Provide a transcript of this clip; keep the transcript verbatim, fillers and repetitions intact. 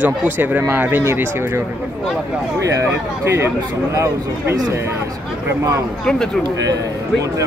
Ont poussé vraiment à venir ici aujourd'hui? Oui, euh, écoutez, nous sommes là aujourd'hui, c'est pour vraiment euh, montrer.